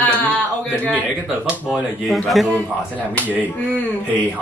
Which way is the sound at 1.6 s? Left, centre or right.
Centre.